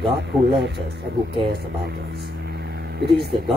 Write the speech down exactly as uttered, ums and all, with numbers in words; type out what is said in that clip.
God who loves us and who cares about us. It is the God.